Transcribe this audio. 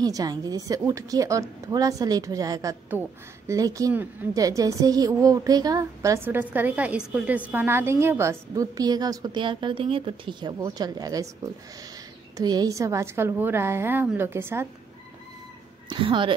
जाएंगे, जैसे उठ के और थोड़ा सा लेट हो जाएगा तो। लेकिन जैसे ही वो उठेगा, ब्रश व्रश करेगा, स्कूल ड्रेस बना देंगे, बस दूध पिएगा, उसको तैयार कर देंगे तो ठीक है, वो चल जाएगा स्कूल। तो यही सब आजकल हो रहा है हम लोग के साथ। और।